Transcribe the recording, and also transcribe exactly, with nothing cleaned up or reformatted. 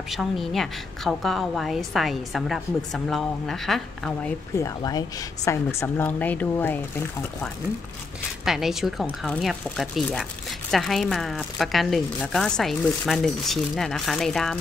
ช่องนี้เนี่ยเขาก็เอาไว้ใส่สำหรับหมึกสำรองนะคะ เอาไว้เผื่อไว้ใส่หมึกสำรองได้ด้วยเป็นของขวัญ แต่ในชุดของเขาเนี่ยปกติอะจะให้มาปากกาหนึ่งแล้วก็ใส่หมึกมาหนึ่งชิ้นน่ะนะคะ ในด้าม